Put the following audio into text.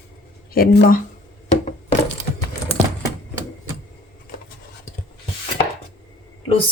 เห็นบ่